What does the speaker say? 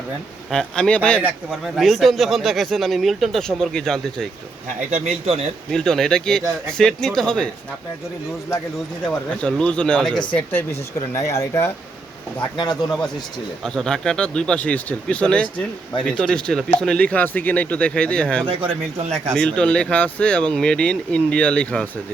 হ্যাঁ, আমি ভাই রাখতে পারবেন, রাইস রাখতে মিল্টন যখন পারবেন। দেখাইছেন, আমি মিল্টনটা সম্পর্কে জানতে চাই একটু। হ্যাঁ, এটা মিল্টনের। মিল্টন, এটা কি এটা একদম সেট নিতে হবে? ছোট, হ্যাঁ। আপনার যদি লুজ লাগে লুজ নিতে পারবেন। আচ্ছা, লুজও নেওয়া যাবে। অনেকে সেটটাই বিশেষ করে নাই। আর এটা ঢাকনাটা দোনো পাশে স্টিলের। আচ্ছা, ঢাকনাটা দুই পাশে স্টিল, পিছনে স্টিল, বাইরে ভিতরে স্টিল। পিছনে লেখা আছে কিনা একটু দেখাই দিই। হ্যাঁ, খোদাই করে মিল্টন লেখা আছে। মিল্টন লেখা আছে এবং মেড ইন ইন্ডিয়া লেখা আছে।